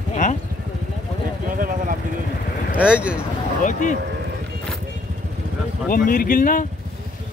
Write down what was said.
হ্যাঁ, এই যে ও মিরগিল না?